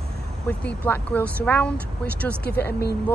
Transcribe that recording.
With the black grille surround, which does give it a mean look.